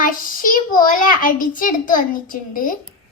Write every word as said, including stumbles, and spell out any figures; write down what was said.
മഷി പോലെ അടിച്ചെടുത്ത് വന്നിട്ടുണ്ട്.